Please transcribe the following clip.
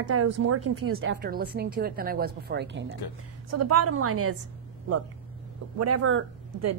I was more confused after listening to it than I was before I came in. Good. So the bottom line is, look, whatever the